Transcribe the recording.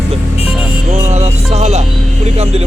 2006ला कुणी काम दिले?